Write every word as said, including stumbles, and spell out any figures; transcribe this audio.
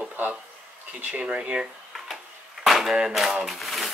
Pop keychain right here. And then um,